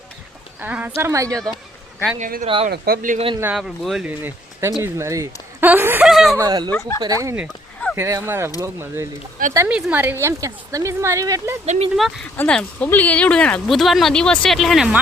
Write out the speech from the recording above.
હા, શરમાઈ ગયો તો. કારણ કે મિત્રો, આપણે પબ્લિક હોય ને આપણે બોલવી નહીં, તમીઝ મારી અમારા લોક ઉપર આવી ને ત્યારે અમારા બ્લોગમાં જોઈ લીધું. તમીઝ મારી એમ કે તમીઝ મારી એટલે તમીઝમાં અંદર પબ્લિક એવડું છે ને, બુધવારનો દિવસ છે એટલે હે ને.